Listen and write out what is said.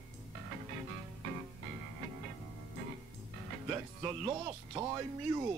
That's the last time you'll